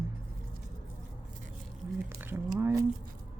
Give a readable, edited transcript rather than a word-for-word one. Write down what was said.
Відкриваю.